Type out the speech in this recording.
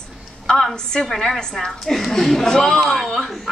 Oh, I'm super nervous now. Whoa.